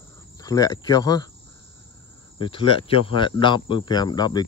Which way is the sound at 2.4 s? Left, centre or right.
Centre.